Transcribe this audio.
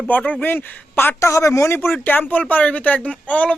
Bottle green পাড়টা হবে Manipuri temple পাড়ের ভিতরে একদম অল।